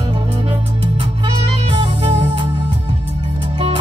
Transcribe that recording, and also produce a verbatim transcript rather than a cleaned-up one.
(no speech)